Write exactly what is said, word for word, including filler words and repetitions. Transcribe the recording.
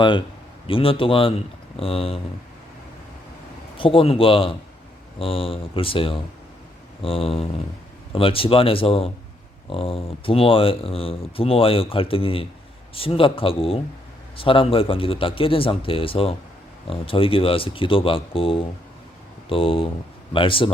육 년 동안 어, 폭언과 어, 글쎄요, 어, 정말 집안에서 어, 부모와, 어, 부모와의 갈등이 심각하고 사람과의 관계도 다 깨진 상태에서 어, 저희 교회 와서 기도받고 또 말씀.